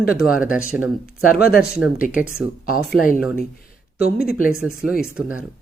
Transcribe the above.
ద్వార దర్శనం, సర్వదర్శనం టికెట్స్ ఆఫ్లైన్లోని 9 ప్లేసెస్లో ఇస్తున్నారు.